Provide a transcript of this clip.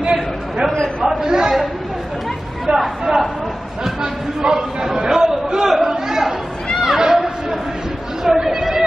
Devam et. Hadi. Bir daha, bir daha. Oğlum dur.